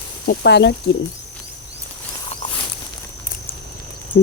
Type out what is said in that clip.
หมกปลาแนวกิน